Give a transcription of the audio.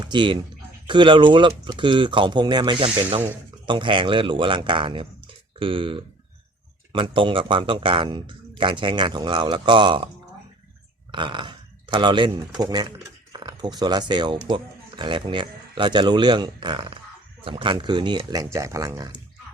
จีน คือเรารู้แล้วคือของพวกเนี้ยไม่จำเป็นต้องแพงเลิศหรูอลังการเนี่ยคือ มันตรงกับความต้องการการใช้งานของเราแล้วก็ ถ้าเราเล่นพวกเนี้ย พวกโซลาร์เซลล์พวกอะไรพวกเนี้ยเราจะรู้เรื่อง สำคัญคือนี่แหล่งจ่ายพลังงาน